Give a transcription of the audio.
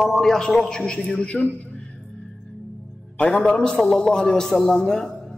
Ma'noni yaxshiroq tushunishligimiz uchun Payg'ambarimiz sollallohu alayhi vasallamni.